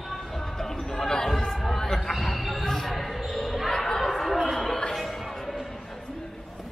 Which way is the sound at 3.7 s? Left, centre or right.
Centre.